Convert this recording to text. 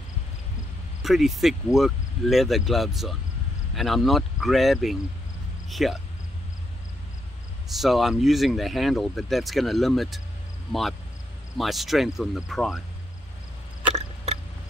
Pretty thick work leather gloves on, and I'm not grabbing here. So I'm using the handle, but that's going to limit my strength on the pry.